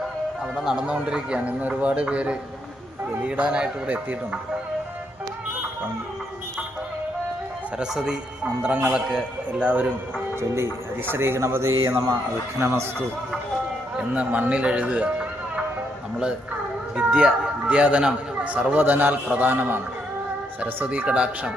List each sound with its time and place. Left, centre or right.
0.5 s a man's voice: centre
7.8 s a man's voice: centre
8.6 s a man's voice: right
9.5 s a man's voice: right
11.1 s a man's voice: right
13.9 s a man's voice: centre
16.9 s a man's voice: centre; by 19.8 s right
20.9 s a man's voice: centre